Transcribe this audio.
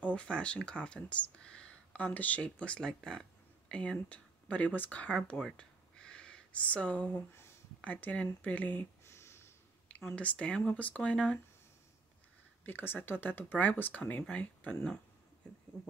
Old-fashioned coffins. The shape was like that, but it was cardboard. So I didn't really understand what was going on because I thought that the bride was coming, right? But no, it